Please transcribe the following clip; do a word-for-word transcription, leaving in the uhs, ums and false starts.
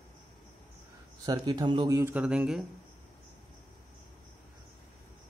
Circuit हम लोग use कर देंगे।